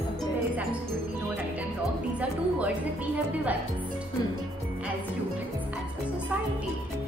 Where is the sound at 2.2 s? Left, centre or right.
Centre.